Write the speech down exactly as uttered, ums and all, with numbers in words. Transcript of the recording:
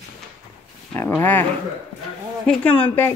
All right. He coming back.